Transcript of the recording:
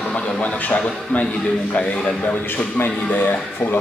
A magyar bajnokságot mennyi idő munkája éred be, vagyis hogy mennyi ideje foglalkozol?